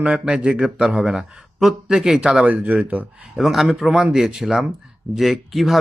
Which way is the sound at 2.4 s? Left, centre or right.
Right.